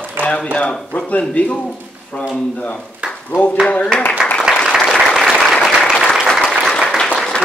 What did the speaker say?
And we have Brooklyn Beagle from the Grovedale area.